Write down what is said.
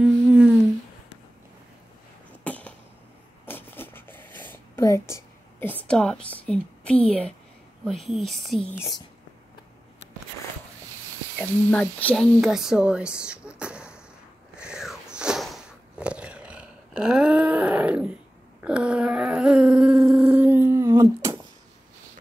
But it stops in fear what he sees. A Majungasaurus.